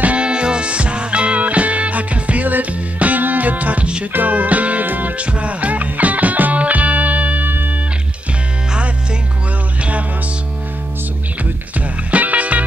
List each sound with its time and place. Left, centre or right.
0.0 s music: right
12.1 s music: right